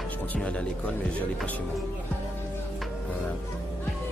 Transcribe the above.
Je continuais à aller à l'école, mais j'allais pas chez moi.